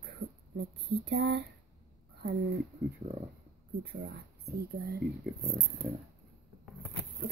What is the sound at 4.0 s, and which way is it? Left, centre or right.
A woman's voice, right.